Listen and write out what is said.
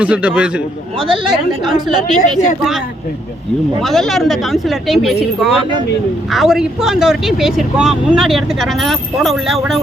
பேசி முதல்ல இருந்த கவுன்சிலர்ட்டையும் பேசியிருக்கோம். முதல்ல இருந்த கவுன்சிலர்ட்டையும் பேசியிருக்கோம். அவர் இப்போ வந்தவர்கிட்டையும் பேசியிருக்கோம். முன்னாடி இடத்துக்காரங்க போட உள்ள உட.